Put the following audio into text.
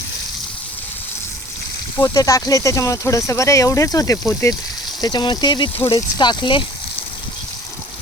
पोते टाकले, त्याच्यामुळे थोडंसं बरं. एवढेच होते पोते, त्याच्यामुळे ते बी थोडेच टाकले.